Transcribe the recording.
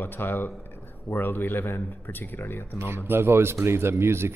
Volatile world we live in, particularly at the moment. Well, I've always believed that music